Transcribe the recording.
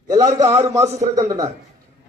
எல்லாருக்கும் 6 மாசம் சிறை தண்டனை.